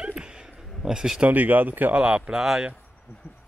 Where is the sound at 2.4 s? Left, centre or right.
Centre.